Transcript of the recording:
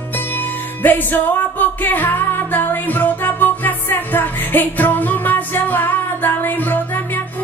Beijou a boca errada, lembrou da boca certa, entrou numa gelada, lembrou da minha.